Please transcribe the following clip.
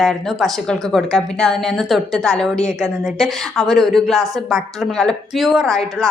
പശുക്കൾക്ക് കൊടുക്കാൻ. പിന്നെ അതിനെ ഒന്ന് തൊട്ട് തലോടിയൊക്കെ നിന്നിട്ട് അവരൊരു glass butter milk, നല്ല പ്യുവറായിട്ടുള്ള.